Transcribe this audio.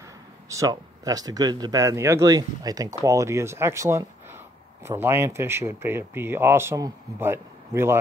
So that's the good, the bad, and the ugly. I think quality is excellent. For lionfish, it would be awesome, but realize